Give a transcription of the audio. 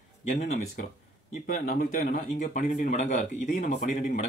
என்னன்னு நம்ம வச்சுக்கிறோம். இப்போ நம்மளுக்கு தேவை என்னன்னா இங்கே 12 மடங்காக இருக்குது, இதையும் நம்ம 12 மடங்கு.